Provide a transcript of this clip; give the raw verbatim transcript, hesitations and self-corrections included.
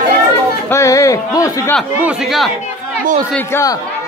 Ehi, ehi, musica, musica, musica!